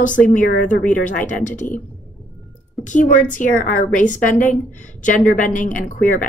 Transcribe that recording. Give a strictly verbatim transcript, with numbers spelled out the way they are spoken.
Closely mirror the reader's identity. Keywords here are race bending, gender bending, and queer bending.